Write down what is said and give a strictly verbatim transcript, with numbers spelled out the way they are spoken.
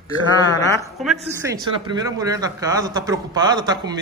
Caraca, como é que você se sente sendo a primeira mulher da casa? Tá preocupada? Tá com medo?